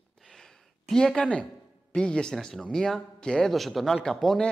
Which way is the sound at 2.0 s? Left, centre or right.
Left.